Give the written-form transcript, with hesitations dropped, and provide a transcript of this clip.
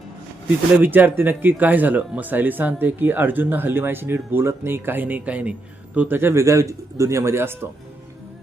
ती तिला विचारते, नक्की काय झालं? मग सायली सांगते की अर्जुन ना हल्ली माझ्याशी नीट बोलत नाही, काही नाही, काही नाही, तो त्याच्या वेगळ्या दुनियामध्ये असतो.